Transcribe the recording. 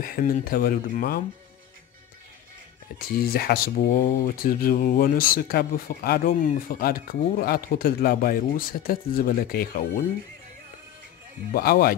ሕም እንተበሉ ድማ፣ እቲ ዝሓስብዎ እቲ ዝብልዎንስ ካብ ፍቓዶም ፍቓድ ክቡር ኣቶ ተድላ ባይሩ ሰተት ዝበለ ከይኸውን ብኣዋጅ።